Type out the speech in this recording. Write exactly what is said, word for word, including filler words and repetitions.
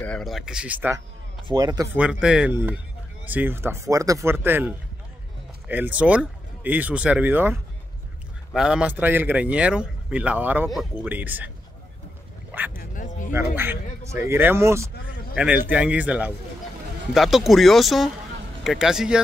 De verdad que sí está fuerte, fuerte el... Sí, está fuerte, fuerte el, el sol. Y su servidor nada más trae el greñero y la barba para cubrirse. Pero bueno, seguiremos en el tianguis del auto. Dato curioso, que casi ya